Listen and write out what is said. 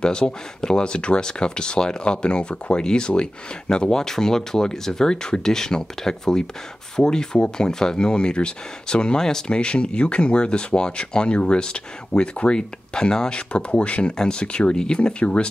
Bezel that allows a dress cuff to slide up and over quite easily. Now the watch from lug to lug is a very traditional Patek Philippe 44.5 millimeters, so in my estimation you can wear this watch on your wrist with great panache, proportion, and security, even if your wrist